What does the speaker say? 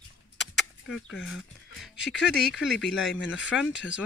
Good girl. She could equally be lame in the front as well.